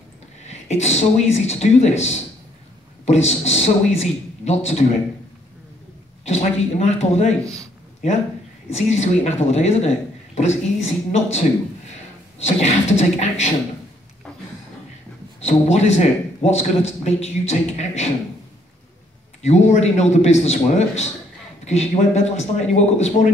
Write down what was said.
It's so easy to do this, but it's so easy not to do it. Just like eating an apple a day. Yeah? It's easy to eat an apple a day, isn't it? But it's easy not to. So you have to take action. So what is it? What's going to make you take action? You already know the business works because you went to bed last night and you woke up this morning.